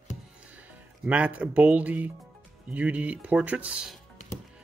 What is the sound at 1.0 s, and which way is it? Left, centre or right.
Speech, centre.